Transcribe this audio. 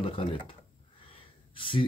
Na caneta. Se